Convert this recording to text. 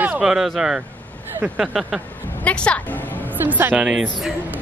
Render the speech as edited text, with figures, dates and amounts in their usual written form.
These photos are... Next shot. Some sunnies. Sunnies.